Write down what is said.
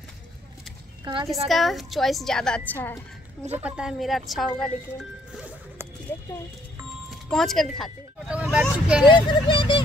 कहाँ किसका चॉइस ज़्यादा अच्छा है? मुझे पता है मेरा अच्छा होगा, लेकिन देखते हैं, पहुँच कर दिखाते हैं। ऑटो में बैठ चुके हैं।